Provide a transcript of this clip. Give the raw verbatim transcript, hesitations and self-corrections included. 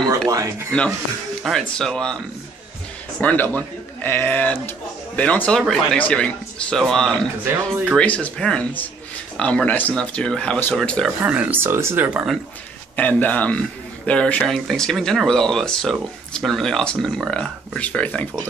Weren't lying. No. All right, so um, we're in Dublin, and they don't celebrate Thanksgiving. So um, Grace's parents um, were nice enough to have us over to their apartment. So this is their apartment, and um, they're sharing Thanksgiving dinner with all of us. So it's been really awesome, and we're uh, we're just very thankful to.